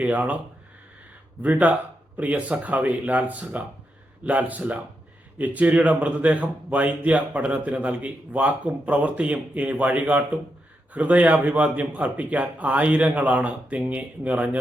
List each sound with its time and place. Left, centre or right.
0.0 s speech: centre
1.4 s speech: centre